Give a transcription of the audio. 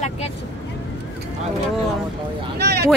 La ketchup. Oh.